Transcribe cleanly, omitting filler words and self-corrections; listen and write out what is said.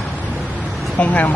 ໂຮງແຮມ.